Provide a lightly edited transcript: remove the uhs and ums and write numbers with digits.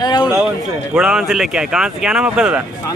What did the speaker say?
गुड़ावन से लेके आए। कहाँ से, क्या नाम आपका दादा?